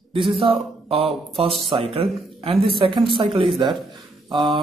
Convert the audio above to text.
This is the first cycle, and the second cycle is that